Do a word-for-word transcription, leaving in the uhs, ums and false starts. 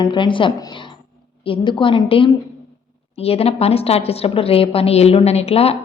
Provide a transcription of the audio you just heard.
Friends. ఎందుకు అనంటే ఏదైనా పని స్టార్ట్ చేసేటప్పుడు రేపని, ఎల్లుండని ఇట్లా.